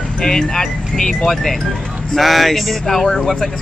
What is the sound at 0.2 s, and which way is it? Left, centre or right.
Speech, centre.